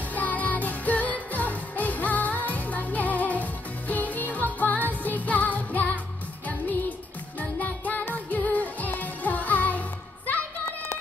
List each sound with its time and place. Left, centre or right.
0.1 s music: left
7.3 s music: left